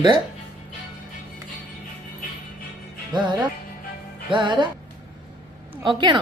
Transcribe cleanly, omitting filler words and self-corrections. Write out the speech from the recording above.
Okay ആണോ?